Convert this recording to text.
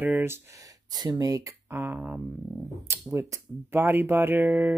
To make whipped body butter.